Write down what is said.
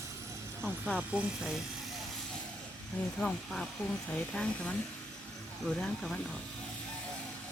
ท้องฟ้าโปร่งใส นี่ท้องฟ้าโปร่งใสทางตะวัน อยู่ทางตะวันออก